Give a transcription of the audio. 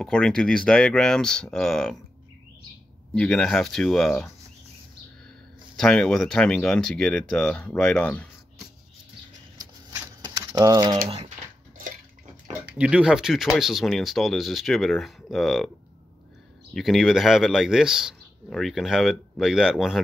According to these diagrams, you're gonna have to time it with a timing gun to get it right on. You do have two choices when you install this distributor. You can either have it like this, or you can have it like that, 100.